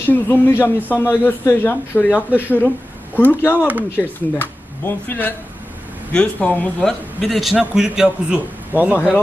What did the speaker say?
Şimdi zoomlayacağım, insanlara göstereceğim. Şöyle yaklaşıyorum. Kuyruk yağı var bunun içerisinde. Bonfile göğüs tavuğumuz var. Bir de içine kuyruk yağı kuzu. Vallahi helal.